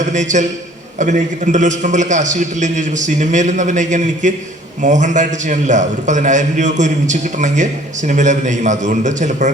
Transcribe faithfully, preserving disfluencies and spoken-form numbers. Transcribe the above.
അഭിനയിച്ചാൽ അഭിനയിക്കുന്നുണ്ടല്ലോ, ഇഷ്ടം പോലെ കാശ് കിട്ടില്ലെന്ന് ചോദിച്ചപ്പോൾ സിനിമയിലൊന്നും അഭിനയിക്കാൻ എനിക്ക് മോഹണ്ടായിട്ട് ചെയ്യണില്ല. ഒരു പതിനായിരം രൂപയൊക്കെ ഒരുമിച്ച് കിട്ടണമെങ്കിൽ സിനിമയിൽ അഭിനയിക്കണം. അതുകൊണ്ട് ചിലപ്പോഴൊക്കെ.